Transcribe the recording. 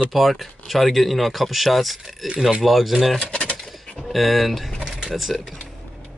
The park, try to get, you know, a couple shots, you know, vlogs in there, and that's it.